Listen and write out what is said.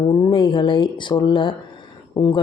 உண்மைகளை சொல்ல.